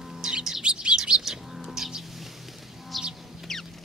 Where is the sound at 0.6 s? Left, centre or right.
Right.